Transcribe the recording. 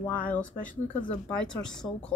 While, especially because the bites are so cold.